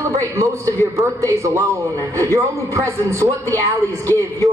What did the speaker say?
Celebrate most of your birthdays alone. Your only presents what the alleys give. Your